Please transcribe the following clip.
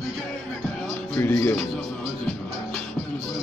Für die Gang.